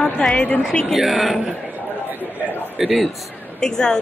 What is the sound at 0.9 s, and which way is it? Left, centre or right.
Speech, centre.